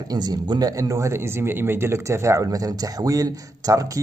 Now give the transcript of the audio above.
الانزيم. قلنا انه هذا الانزيم يا اما يدير لك تفاعل مثلا تحويل، تركيب.